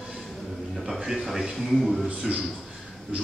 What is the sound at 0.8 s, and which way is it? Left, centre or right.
A man's voice, centre.